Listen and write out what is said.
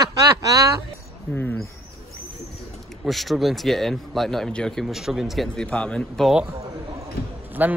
We're struggling to get in, like not even joking, we're struggling to get into the apartment, but Len.